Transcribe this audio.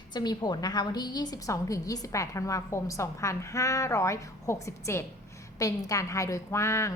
จะมีผลนะคะวันที่ 22-28 ธันวาคม 2567 เป็นการทายโดยกว้าง